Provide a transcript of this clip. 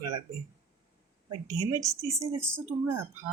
করা লাগবে। ভাই ড্যামেজ দিছে দেখছো তোমরা?